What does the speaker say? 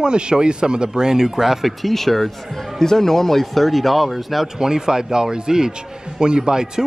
I want to show you some of the brand new graphic t-shirts. These are normally $30, now $25 each. When you buy two